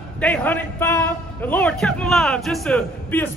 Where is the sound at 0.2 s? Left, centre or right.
Centre.